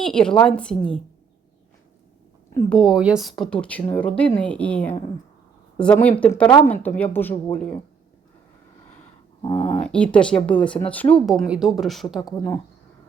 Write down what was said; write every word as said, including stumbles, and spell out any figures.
Ірландці ні. Бо я з потурченої родини, і за моїм темпераментом я божеволію. І теж я билася над шлюбом, і добре, що так воно.